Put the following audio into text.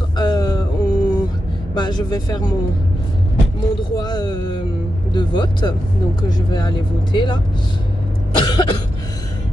Je vais faire mon droit de vote. Donc je vais aller voter là.